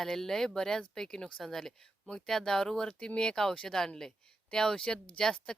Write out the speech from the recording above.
लय बऱ्याचपैकी नुकसान झाले. मग त्या दारूवरती मी एक औषध आणले. ते औषध जास्त.